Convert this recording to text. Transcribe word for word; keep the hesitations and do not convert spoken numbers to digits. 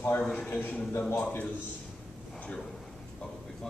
Higher education in Denmark is zero, publicly funded.